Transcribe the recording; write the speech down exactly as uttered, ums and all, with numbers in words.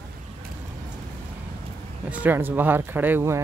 Students बाहर खड़े हुए हैं।